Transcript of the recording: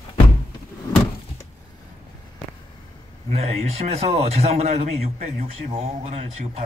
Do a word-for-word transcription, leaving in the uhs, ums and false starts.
네, 일 심에서 재산분할금이 육백육십오억 원을 지급한.